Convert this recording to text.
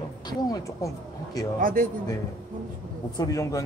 촬영을 조금 할게요. 아, 네네. 네. 목소리 정도.